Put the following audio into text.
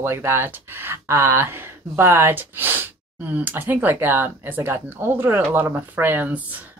Like that. But I think like as I gotten older, a lot of my friends